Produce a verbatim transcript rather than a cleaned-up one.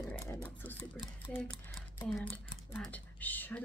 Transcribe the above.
And not so super thick, and that should